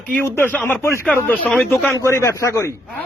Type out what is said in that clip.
কি উদ্দেশ্য? আমার পরিষ্কার উদ্দেশ্য, আমি দোকান করি, ব্যবসা করি।